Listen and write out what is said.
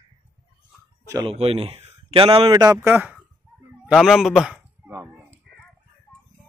चलो कोई नहीं। क्या नाम है बेटा आपका? राम राम बाबा। राम राम।